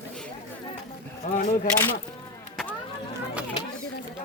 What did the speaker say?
నువ్వు కరమ్మా.